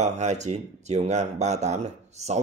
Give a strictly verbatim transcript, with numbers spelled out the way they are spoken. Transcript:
hai mươi chín, chiều ngang ba mươi tám này, sáu.